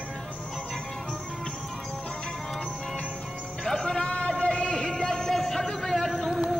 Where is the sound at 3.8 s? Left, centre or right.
Left; by 6.1 s centre.